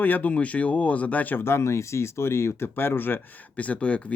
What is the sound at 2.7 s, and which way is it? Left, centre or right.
Speech, left.